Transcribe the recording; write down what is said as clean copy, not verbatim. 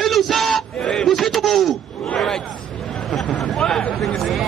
Lusa Busitu bu.